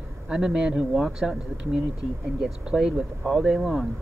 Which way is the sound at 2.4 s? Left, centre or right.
Centre.